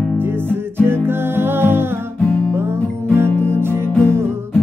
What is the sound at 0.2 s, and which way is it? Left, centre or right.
Music, right.